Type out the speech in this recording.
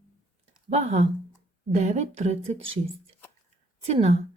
Вага 9,36. Ціна.